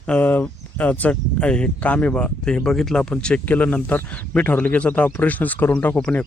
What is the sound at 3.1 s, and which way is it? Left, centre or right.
Speech, left.